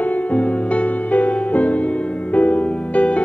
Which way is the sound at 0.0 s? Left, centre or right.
Left.